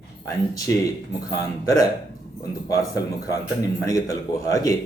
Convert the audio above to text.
ಅಂಚೆ ಮುಖಾಂತರ, ಒಂದು ಪಾರ್ಸಲ್ ಮುಖಾಂತರ ನಿಮ್ಮ ಮನೆಗೆ ತಲುಪುವ ಹಾಗೆ.